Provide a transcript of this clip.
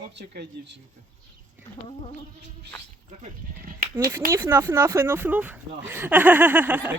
Хлопчика і дівчинка. Ніф-ніф, наф-наф і нуф-нуф. Да.